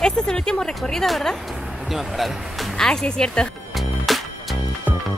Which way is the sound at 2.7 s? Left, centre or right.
Centre.